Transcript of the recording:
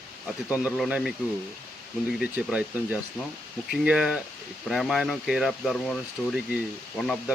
అతి తొందరలోనే మీకు ముందుకు తెచ్చే ప్రయత్నం చేస్తున్నాం. ముఖ్యంగా ప్రేమాయణం కేర్ ఆఫ్ ధర్మవరం స్టోరీకి one of the